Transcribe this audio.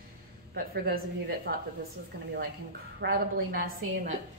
But for those of you that thought that this was going to be like incredibly messy and that